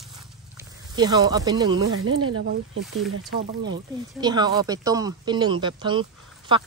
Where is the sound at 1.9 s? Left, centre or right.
Right.